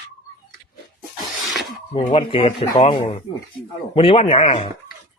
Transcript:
มื้อวันเกิดเจ้าของ มื้อนี้วันหยังอ่ะ